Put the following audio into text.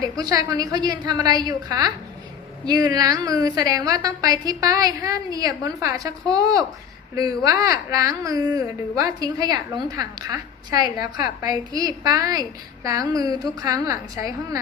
เด็กผู้ชายคนนี้เขายืนทำอะไรอยู่คะ ยืนล้างมือแสดงว่าต้องไปที่ป้ายห้ามเหยียบบนฝาชักโครกหรือว่าล้างมือหรือว่าทิ้งขยะลงถังคะใช่แล้วค่ะ ไปที่ป้ายล้างมือทุกครั้งหลังใช้ห้องน้ำ